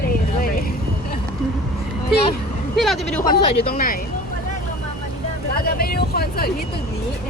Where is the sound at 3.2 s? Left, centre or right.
Left.